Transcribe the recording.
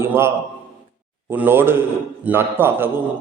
உன்னோடு நட்பாகவும்.